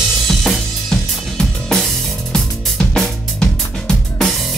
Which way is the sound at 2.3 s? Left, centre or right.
Centre.